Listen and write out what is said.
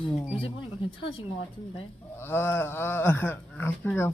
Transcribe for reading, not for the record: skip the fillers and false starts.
요새 보니까 괜찮으신 것 같은데. 갑자기.